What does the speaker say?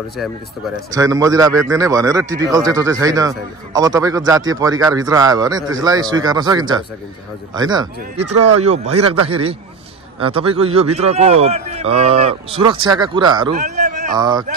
चाहिँ हामीले त्यस्तो गरेका छैन। मदिरा बेच्ने नै भनेर टिपिकल चाहिँ त्यो चाहिँ छैन। अब तपाईँको जातीय परिकारभित्र आयो भने त्यसलाई स्वीकार्न सकिन्छ होइन। भित्र यो भइराख्दाखेरि तपाईँको यो भित्रको सुरक्षाका कुराहरू।